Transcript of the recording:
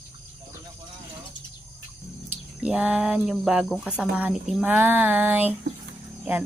Yan, yung bagong kasamahan ni Timay. Yan.